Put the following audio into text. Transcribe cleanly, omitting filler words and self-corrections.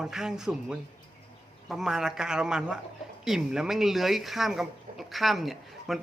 ข้างสุ่มเว้ย ประมาณอาการประมาณว่า อิ่มแล้วแม่งเลื้อยข้ามกับข้ามเนี่ยมัน